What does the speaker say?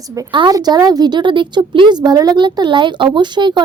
আর যারা ভিডিওটা দেখছো, প্লিজ ভালো লাগলে একটা লাইক অবশ্যই করো।